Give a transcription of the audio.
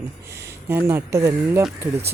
ഞാൻ നട്ടതെല്ലാം കിളിച്ച്.